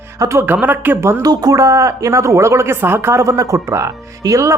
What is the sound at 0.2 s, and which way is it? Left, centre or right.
Speech, right.